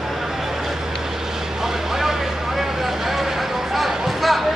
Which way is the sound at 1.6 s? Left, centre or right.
Centre.